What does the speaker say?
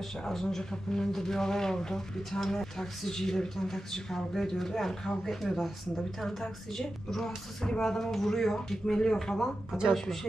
Az önce kapının önünde bir olay oldu. Bir tane taksiciyle bir tane taksici kavga ediyordu. Yani kavga etmiyordu aslında. Bir tane taksici ruh hastası gibi adama vuruyor, tekmeliyor falan. Adam hiçbir şey.